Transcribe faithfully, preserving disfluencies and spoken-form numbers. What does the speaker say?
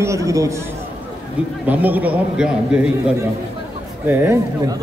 해가지고 너 맘먹으라고 하면 내가 안 돼, 인간이야. 네, 네.